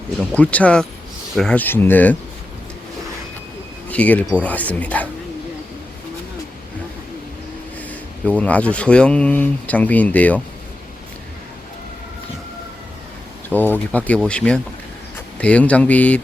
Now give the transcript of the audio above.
이런 굴착을 할 수 있는 기계를 보러 왔습니다. 요거는 아주 소형 장비인데요. 저기 밖에 보시면 대형 장비.